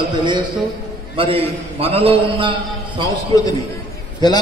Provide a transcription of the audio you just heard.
తెలియజేస్తూ మరి మనలో ఉన్న సంస్కృతిని.